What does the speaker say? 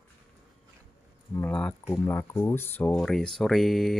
Mlaku-mlaku sore-sore.